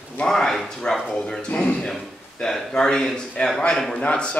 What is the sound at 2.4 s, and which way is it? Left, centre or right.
A man's voice, centre.